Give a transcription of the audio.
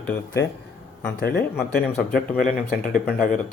ಇರುತ್ತೆ ಅಂಥೇಳಿ. ಮತ್ತು ನಿಮ್ಮ ಸಬ್ಜೆಕ್ಟ್ ಮೇಲೆ ನಿಮ್ಮ ಸೆಂಟರ್ ಡಿಪೆಂಡ್ ಆಗಿರುತ್ತೆ.